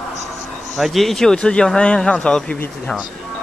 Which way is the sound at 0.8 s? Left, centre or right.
Centre.